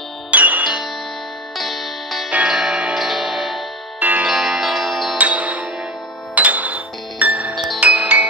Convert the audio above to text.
(no speech)